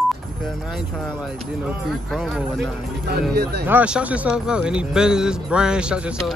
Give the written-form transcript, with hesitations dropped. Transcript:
You feel me? I ain't trying to like do no free promo or nothing. You feel me? Nah, shout yourself out. Any business, brand, shout yourself.